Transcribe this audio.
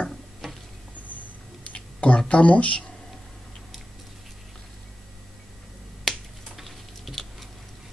Cortamos.